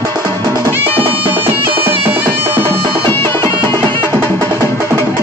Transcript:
(no speech)